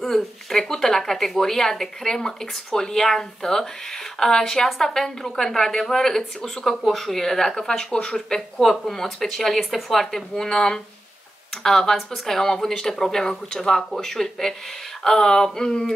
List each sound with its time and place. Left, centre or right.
0.0 s speech: centre
8.5 s speech: centre